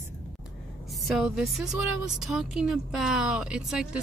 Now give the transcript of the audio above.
So this is what I was talking about. It's like this.